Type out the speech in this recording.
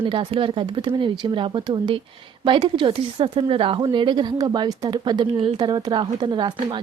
కొన్ని రాశుల వారికి అద్భుతమైన విజయం రాబోతూ ఉంది. వైదిక జ్యోతిష శాస్త్రంలో రాహు నీడగ్రహంగా భావిస్తారు. 18 నెలల తర్వాత రాహు తన రాశిని.